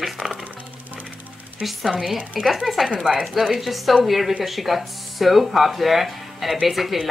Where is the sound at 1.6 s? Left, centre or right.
Centre.